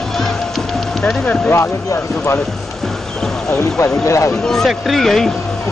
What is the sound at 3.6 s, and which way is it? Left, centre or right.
Speech, left.